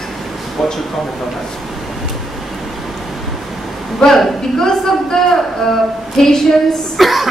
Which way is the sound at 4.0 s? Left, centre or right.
Centre.